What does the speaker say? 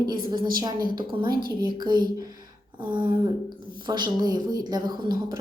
Із визначальних документів, який важливий для виховного